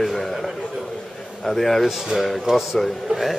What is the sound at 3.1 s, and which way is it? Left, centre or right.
Speech, centre.